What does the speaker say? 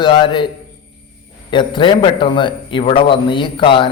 എത്രയും പെട്ടെന്ന് ഇവിടെ വന്ന് ഈ